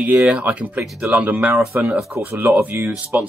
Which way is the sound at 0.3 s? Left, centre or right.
Right.